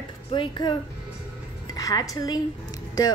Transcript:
Breaker Hatchling, the